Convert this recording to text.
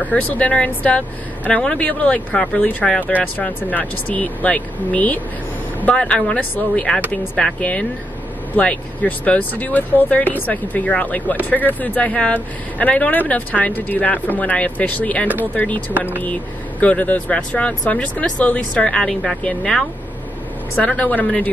Rehearsal dinner and stuff, and I want to be able to like properly try out the restaurants and not just eat like meat, but I want to slowly add things back in like you're supposed to do with Whole30 so I can figure out like what trigger foods I have, and I don't have enough time to do that from when I officially end Whole30 to when we go to those restaurants, so I'm just gonna slowly start adding back in now because I don't know what I'm gonna do.